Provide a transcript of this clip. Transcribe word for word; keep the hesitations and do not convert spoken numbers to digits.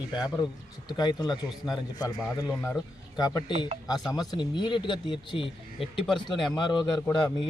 ఈ పేపర్ చిత్తు కాగితంలా చూస్తున్నారని చెప్పి వాళ్ళు బాధల్లో ఉన్నారు. కాబట్టి ఆ సమస్యని ఇమీడియట్గా తీర్చి ఎట్టి పరిస్థితుల్లో ఎంఆర్ఓ గారు కూడా మీ.